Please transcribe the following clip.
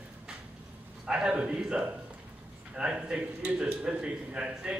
I have a visa, and I can take Beatrice with me to the United States.